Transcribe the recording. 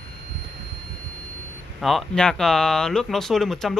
Đó, nhạc nước nó sôi lên 100 độ.